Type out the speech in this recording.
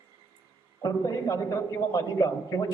कोणताही कार्यक्रम किंवा मालिका किंवा.